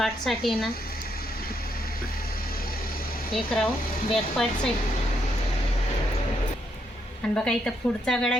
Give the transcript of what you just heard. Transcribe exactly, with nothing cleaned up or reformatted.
पार्टसाठी ना एक round back पार्टसाठी. आणि बघा, इथं पुढचा गळा.